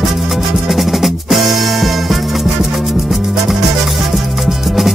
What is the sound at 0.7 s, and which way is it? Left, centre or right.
Music, centre.